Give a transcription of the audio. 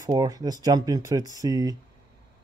4. Let's jump into it, see.